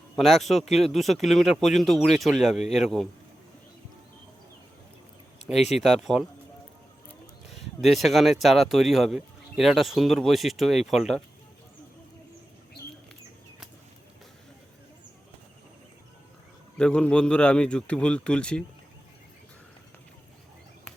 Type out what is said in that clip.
মানে 100 200 কিলোমিটার পর্যন্ত উড়ে চলে যাবে এরকম। এই সেই তার ফল দিয়ে সেখানে চারা তৈরি হবে। এর একটা সুন্দর বৈশিষ্ট্য এই ফলটার। দেখুন বন্ধুরা, আমি যুক্তি ফুল তুলছি।